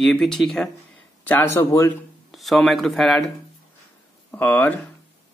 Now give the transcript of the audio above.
ये भी ठीक है। 400 वोल्ट 100 माइक्रोफैराड और।